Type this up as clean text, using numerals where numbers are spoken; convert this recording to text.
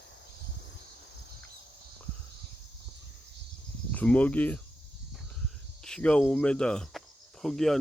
주먹이 키가 5m, 폭이 한